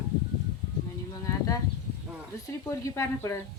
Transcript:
म्हणे मग आता दुसरी पोरगी पाहणं पडत.